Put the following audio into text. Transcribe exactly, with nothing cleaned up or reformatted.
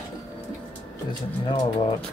Doesn't know about.